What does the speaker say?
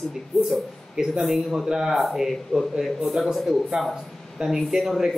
Sus discursos, que eso también es otra cosa que buscamos. También que nos